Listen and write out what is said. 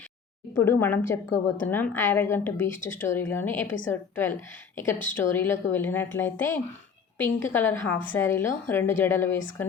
ఇప్పుడు మనం చెప్పుకోబోతున్నాం ఆరగంట్ beast స్టోరీలోని episode 12. ఇక స్టోరీలోకి వెళ్ళినట్లయితే pink colour half శారీలో రెండు జడలు వేసుకుని.